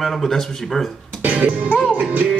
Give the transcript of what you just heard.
But that's what she birthed.